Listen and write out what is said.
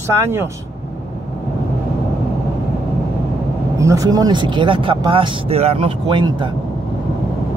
Años. Y no fuimos ni siquiera capaces de darnos cuenta.